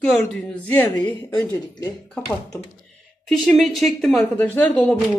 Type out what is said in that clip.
Gördüğünüz yeri öncelikle kapattım. Fişimi çektim arkadaşlar. Dolabımı